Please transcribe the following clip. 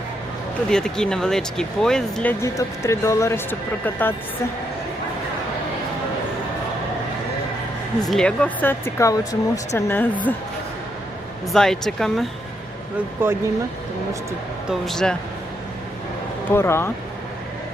Тут є такий невеличкий поїзд для діток 3 долари, щоб прокататися. З Лего все цікаво, чому ще не з зайчиками великодніми, тому що то вже пора.